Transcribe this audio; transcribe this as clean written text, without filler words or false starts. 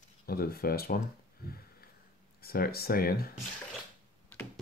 I'll do the first one. So it's saying.